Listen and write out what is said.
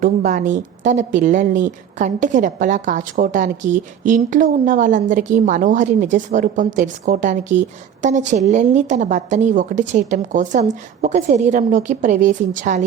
కుటుంబాన్ని, తన పిల్లల్ని కంటికి రెప్పలా కాచుకోవటానికి, ఇంట్లో ఉన్న వాళ్ళందరికీ మనోహరి నిజస్వరూపం తెలుసుకోవటానికి, తన చెల్లెల్ని తన భర్తని ఒకటి చేయటం కోసం ఒక శరీరంలోకి ప్రవేశించాలి.